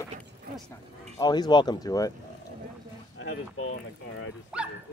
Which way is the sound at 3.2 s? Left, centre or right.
Left.